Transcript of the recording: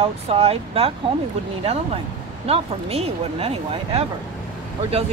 Outside, back home, he wouldn't eat anything. Not for me, he wouldn't anyway, ever. Or does he?